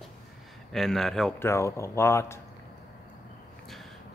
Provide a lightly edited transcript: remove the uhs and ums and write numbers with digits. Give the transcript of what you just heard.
And that helped out a lot.